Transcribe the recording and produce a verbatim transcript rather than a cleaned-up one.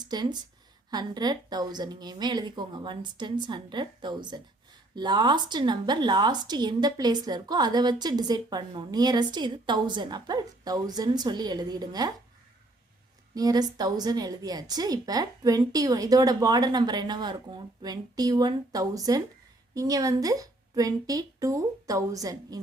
Tens hundred thousand இங்கேயுமே எழுதிக்கோங்க ones tens hundred thousand last number last எந்த பிளேஸில் இருக்கோ அதை வச்சு டிசைட் பண்ணணும். நியரஸ்ட் இது தௌசண்ட், அப்போ தௌசண்ட் சொல்லி எழுதிடுங்க. நியரஸ்ட் தௌசண்ட் எழுதியாச்சு. இப்போ டுவெண்ட்டி ஒன், இதோட பார்டர் நம்பர் என்னவா இருக்கும்? Twenty one thousand. இங்கே வந்து twenty two thousand.